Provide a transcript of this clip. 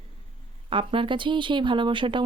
আপনার কাছেই সেই ভালোবাসাটা।